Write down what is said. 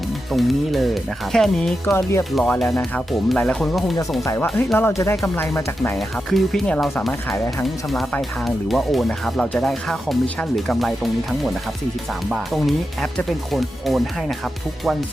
ตรงนี้เลยนะครับ แค่นี้ก็เรียบร้อยแล้วนะครับผมหลายๆคนก็คงจะสงสัยว่าเฮ้ยแล้วเราจะได้กำไรมาจากไหนนะครับคือ Youpik เนี่ยเราสามารถขายได้ทั้งชำระปลายทางหรือว่าโอนนะครับเราจะได้ค่าคอมมิชชั่นหรือกำไรตรงนี้ทั้งหมดนะครับ43 บาท ตรงนี้แอปจะเป็นคนโอนให้นะครับทุกวัน